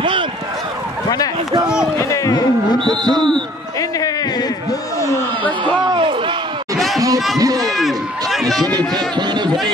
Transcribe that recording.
Run that. In there. 1 for 2. In there. Let's go.